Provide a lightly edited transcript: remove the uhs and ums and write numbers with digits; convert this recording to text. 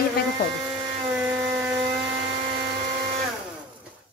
حاجة خالص.